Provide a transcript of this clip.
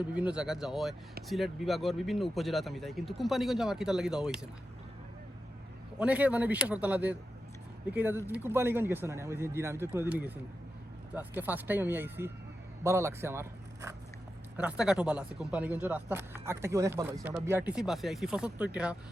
বিভিন্ন জায়গায় যাওয়া হয়, সিলেট বিভাগের বিভিন্ন উপজেলাত আমি যাই, কিন্তু কোম্পানিগঞ্জ আমার কিতার লাগি যাওয়া হয়েছে না। অনেকে মানে বিশ্বাস করতাম না যে দেখি তুমি কোম্পানিগঞ্জ গেছো না? আমি বলছি, জি না, আমি তো কোনোদিনই গেছি না। তো আজকে ফার্স্ট টাইম আমি আইছি, ভালো লাগছে আমার। রাস্তাঘাটও ভালো আছে, কোম্পানিগঞ্জের রাস্তা আগ থেকে অনেক ভালো হয়েছে। আমরা বিআরটিসি বাসে আইছি, 75 টাকা।